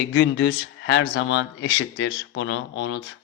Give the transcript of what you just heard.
Gündüz her zaman eşittir. Bunu unut.